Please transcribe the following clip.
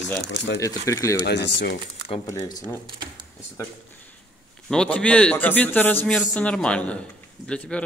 Да, просто это приклеивать надо. А здесь все в комплекте. Ну, если так. Ну вот тебе-то размер-то нормальный. Для тебя.